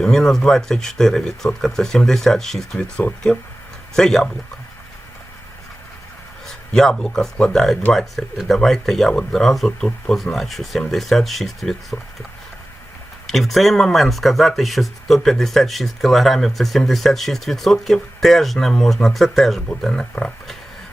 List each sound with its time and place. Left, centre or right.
0.0 s speech: centre
3.3 s speech: left
3.9 s speech: centre
6.7 s speech: centre
13.2 s speech: centre